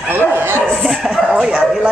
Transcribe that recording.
Oh, yes. Oh, yeah. He